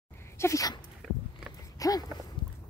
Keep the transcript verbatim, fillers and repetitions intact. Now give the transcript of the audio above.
Jeffy, come. Come on.